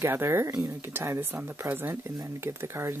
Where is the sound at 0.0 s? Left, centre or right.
Right.